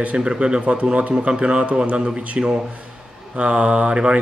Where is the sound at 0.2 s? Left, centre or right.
Right.